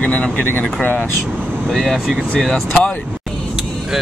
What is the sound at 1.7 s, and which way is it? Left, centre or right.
Speech, centre.